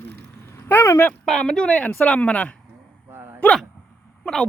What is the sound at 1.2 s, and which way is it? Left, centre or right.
Speech, centre.